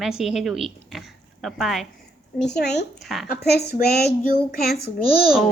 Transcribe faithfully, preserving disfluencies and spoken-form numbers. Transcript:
ม่ชี้ให้ดูอีก อ่ะ ต่อไป นี่ใช่ไหม ค่ะ A place where you can swim. โอ